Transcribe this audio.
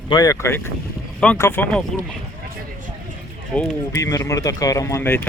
Baya kayık. Lan kafama vurma. Oo, bir mırmır da kahraman Bey.